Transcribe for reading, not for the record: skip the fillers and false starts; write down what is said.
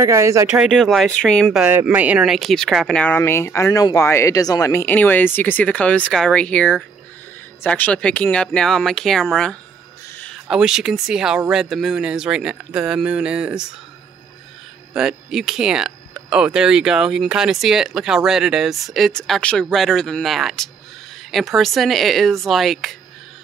Guys, I tried to do a live stream, but my internet keeps crapping out on me. I don't know why it doesn't let me. Anyways, you can see the color of the sky right here. It's actually picking up now on my camera. I wish you can see how red the moon is right now. The moon is. But you can't. Oh, there you go. You can kind of see it. Look how red it is. It's actually redder than that. In person, it is like